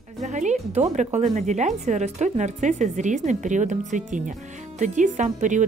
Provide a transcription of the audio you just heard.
Взагалі добре, коли на ділянці ростуть нарциси з різним періодом цвітіння. Тоді сам період